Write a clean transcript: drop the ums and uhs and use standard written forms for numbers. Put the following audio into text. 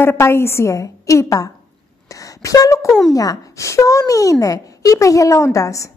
Παΐσιε, είπα. Ποια λουκούμια, χιόνι είναι, είπε γελώντας.